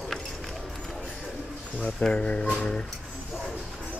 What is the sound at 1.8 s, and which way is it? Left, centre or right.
Speech, centre.